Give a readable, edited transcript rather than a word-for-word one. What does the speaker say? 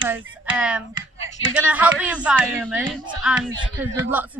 Because we're going to help the environment and because there's lots of